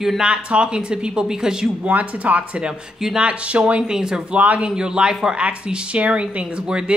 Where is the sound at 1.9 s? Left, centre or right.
Right; by 4.4 s centre.